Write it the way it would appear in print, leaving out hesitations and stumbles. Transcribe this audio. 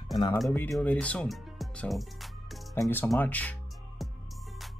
in another video very soon. So thank you so much.